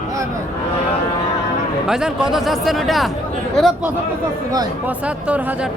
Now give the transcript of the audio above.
ভাইজান, কত চাচ্ছেন ওটা? এটা 75 চাচ্ছি ভাই। 75,000।